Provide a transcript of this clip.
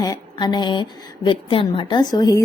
అనే వ్యక్తి అనమాట. So he